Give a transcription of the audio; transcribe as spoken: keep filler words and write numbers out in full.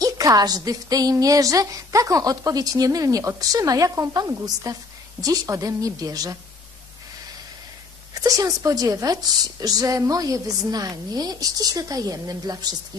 I każdy w tej mierze taką odpowiedź niemylnie otrzyma, jaką pan Gustaw dziś ode mnie bierze. Chcę się spodziewać, że moje wyznanie ściśle tajemnym dla wszystkich.